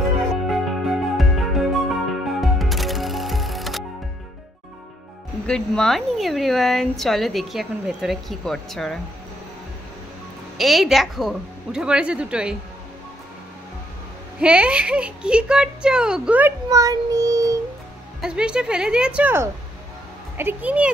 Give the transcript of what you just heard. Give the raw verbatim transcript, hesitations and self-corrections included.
Good morning everyone. চলো দেখি এখন ভেতরে কি করছে ওরা। এই দেখো উঠে পড়েছে দুটোই। হ্যাঁ, কি করছো? Good morning. আসবেশটা ফেলে দিয়েছো? এটা কি নিয়ে?